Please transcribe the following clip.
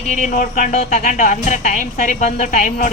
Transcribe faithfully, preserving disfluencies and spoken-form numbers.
ಗಿಡಿ ನೋಡ್ಕೊಂಡು ತಗೊಂಡು ಅಂದ್ರೆ ಟೈಮ್ ಸರಿ ಬಂದು ಟೈಮ್ ನೋಡಿ.